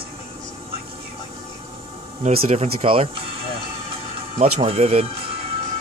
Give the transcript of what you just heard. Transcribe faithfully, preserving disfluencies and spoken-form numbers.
Notice the difference in color? Yeah. Much more vivid.